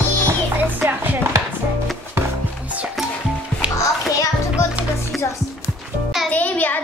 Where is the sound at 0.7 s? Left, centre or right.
Right.